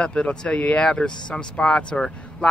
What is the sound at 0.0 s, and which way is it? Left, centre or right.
Speech, left.